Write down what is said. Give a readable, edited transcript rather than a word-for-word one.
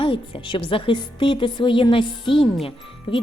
Щоб захистити своє насіння від